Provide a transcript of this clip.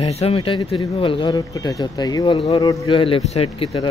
250 metre की दूरी पे वलगांव रोड को टच होता है। ये वलगांव रोड जो है लेफ्ट साइड की तरफ।